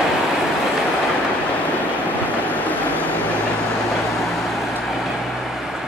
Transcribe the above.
(no speech)